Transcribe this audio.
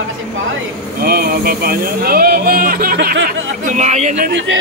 Kasi pa eh. Oo, oh, baba niya. Oh, lumayan na ni Sir.